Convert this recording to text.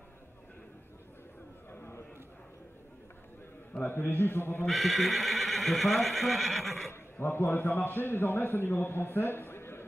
Voilà, que les juges sont en train de checker de face. On va pouvoir le faire marcher désormais, ce numéro 37.